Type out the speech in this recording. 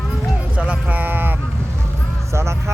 สารคาม สารค